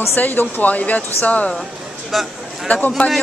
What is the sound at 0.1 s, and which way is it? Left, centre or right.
Speech, left.